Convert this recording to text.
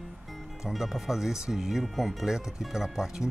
Então dá para fazer esse giro completo aqui pela parte